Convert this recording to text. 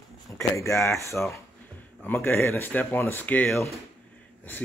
Okay, guys, so I'm gonna go ahead and step on the scale and see.